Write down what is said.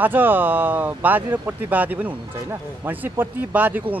आज वादी र प्रतिवादी पनि हुनुहुन्छ होइन, भनेपछि प्रतिवादीको।